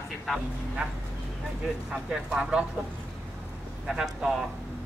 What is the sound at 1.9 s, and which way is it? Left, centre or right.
Speech, centre.